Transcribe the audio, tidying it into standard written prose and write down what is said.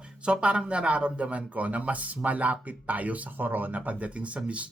So parang nararamdaman ko na mas malapit tayo sa corona pagdating sa Miss